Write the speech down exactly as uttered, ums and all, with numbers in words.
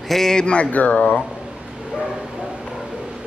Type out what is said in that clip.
Hey, my girl.